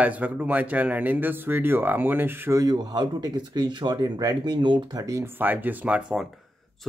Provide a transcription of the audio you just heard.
Guys, welcome to my channel, and in this video I'm going to show you how to take a screenshot in Redmi Note 13 5G smartphone. So